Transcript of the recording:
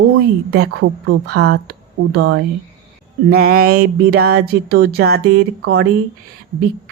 ওই দেখো প্রভাত উদয়। ন্যায় বিরাজিত যাদের করে।